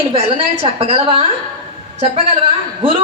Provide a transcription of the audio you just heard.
నేను వెళ్ళనని చెప్పగలవా? చెప్పగలవా? గురువు.